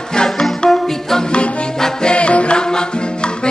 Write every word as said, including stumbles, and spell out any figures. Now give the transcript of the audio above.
פתאום הגיעה טלגרמה.